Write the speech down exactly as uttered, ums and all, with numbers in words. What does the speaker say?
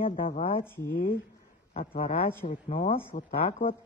Давать ей отворачивать нос вот так вот.